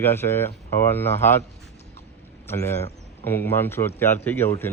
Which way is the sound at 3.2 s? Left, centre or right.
Centre.